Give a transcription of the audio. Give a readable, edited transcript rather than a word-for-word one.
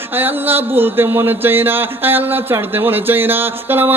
আয় আল্লাহ, বলতে মনে চাই না, আয় আল্লাহ, ছাড়তে মনে চাই না। তাহলে।